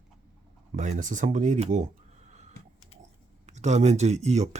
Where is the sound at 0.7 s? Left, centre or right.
Right.